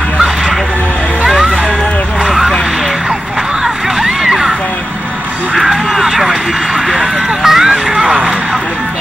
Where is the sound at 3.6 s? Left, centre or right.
Centre.